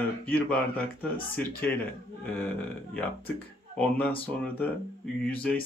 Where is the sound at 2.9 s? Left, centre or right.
Centre.